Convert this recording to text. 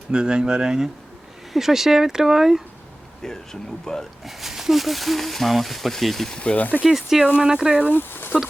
День варення. І що ще я відкриваю? Я що не впали. Ну, точно. Мама щось пакетик купила. Такий стіл ми накрили. Тут.